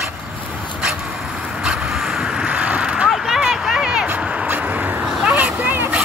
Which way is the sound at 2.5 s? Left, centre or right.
Right.